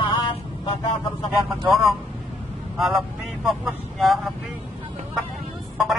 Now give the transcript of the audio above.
Maka terus kemudian mendorong lebih fokusnya, lebih.